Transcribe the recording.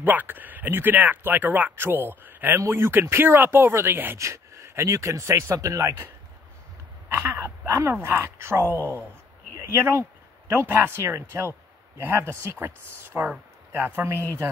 Rock, and you can act like a rock troll, and you can peer up over the edge, and you can say something like, I'm a rock troll. You don't pass here until you have the secrets for me to.